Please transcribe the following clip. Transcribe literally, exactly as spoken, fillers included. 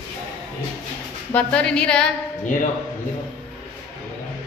ಬರ್ತಾವ್ರಿ ನೀರ. ನೀರು ನೀರು.